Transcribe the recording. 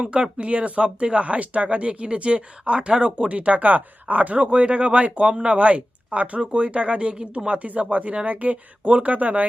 প্লেয়ারের সব থেকে হাইস্ট টাকা দিয়ে কিনেছে 18 কোটি টাকা। 18 কোটি টাকা ভাই কম না ভাই, 18 কোটি টাকা দিয়ে কিন্তু মাথিসা পাথিরানাকে কলকাতা নাইট।